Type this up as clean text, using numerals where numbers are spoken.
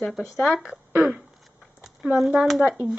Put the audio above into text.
Jakoś tak. Mandanda i